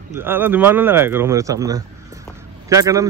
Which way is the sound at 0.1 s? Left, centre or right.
Centre.